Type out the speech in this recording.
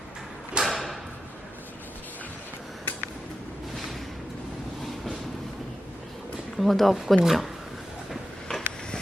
아무도 없군요.